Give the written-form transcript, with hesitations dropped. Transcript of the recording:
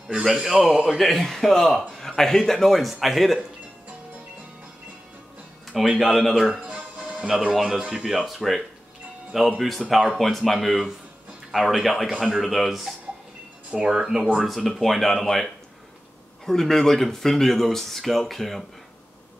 Are you ready? Oh, okay. Oh, I hate that noise. I hate it. And we got another one of those PP ups. Great. That'll boost the power points of my move. I already got like 100 of those. Or in the words of Napoleon Dynamite, I already made like infinity of those at scout camp.